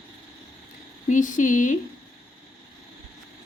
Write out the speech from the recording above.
পিসি।